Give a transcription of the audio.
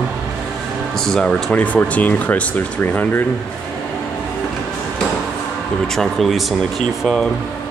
This is our 2014 Chrysler 300. We have a trunk release on the key fob.